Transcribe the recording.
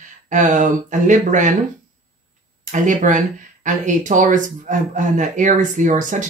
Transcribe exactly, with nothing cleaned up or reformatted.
Um, a Libran, a Libran and a Taurus and an Aries, Leo, or Sagittarius.